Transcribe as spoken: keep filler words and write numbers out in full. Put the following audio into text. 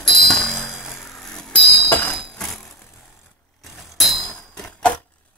(no speech)